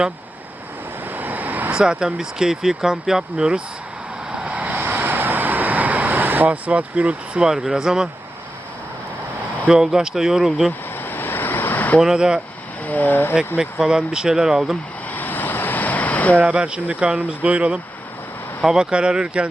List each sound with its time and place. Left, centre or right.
1.1 s vehicle: right
1.7 s speech: right
4.4 s vehicle: right
4.8 s vehicle: right
7.6 s speech: centre
9.6 s speech: centre
10.7 s vehicle: left
11.9 s speech: centre
12.8 s speech: left
13.8 s speech: right
15.1 s vehicle: left
16.8 s speech: right
18.6 s speech: centre